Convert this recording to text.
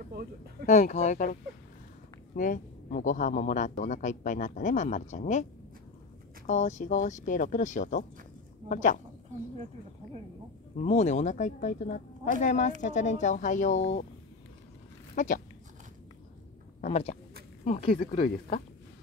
うん、かわいかろ。ね、もうご飯ももらってお腹いっぱいになったね、まんまるちゃんね。ごしごしペロペロしようと。まるちゃん。もうね、お腹いっぱいとなって。おはようございます。ちゃちゃれんちゃんおはよう。まるちゃん。まんまるちゃん。もう毛づくろいですか？